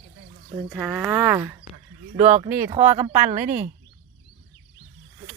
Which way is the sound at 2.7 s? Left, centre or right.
Right.